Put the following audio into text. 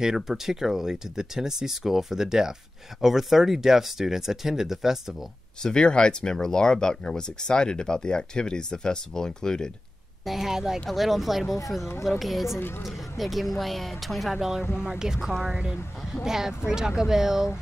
Catered particularly to the Tennessee School for the Deaf. Over 30 deaf students attended the festival. Sevier Heights member Laura Buckner was excited about the activities the festival included. They had like a little inflatable for the little kids, and they're giving away a $25 Walmart gift card, and they have free Taco Bell.